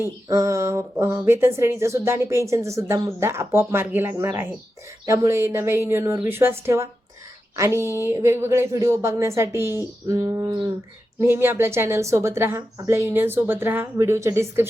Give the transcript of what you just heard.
वेतन श्रेणीचा सुद्धा आणि पेन्शनचा सुद्धा मुद्दा आपोआप मार्गी लागणार आहे. त्यामुळे नव्या युनियनवर विश्वास ठेवा आणि वेगवेगळे व्हिडिओ बघण्यासाठी नेहमी आपल्या चॅनलसोबत राहा, आपल्या युनियनसोबत राहा. व्हिडिओच्या डिस्क्रिप्शन.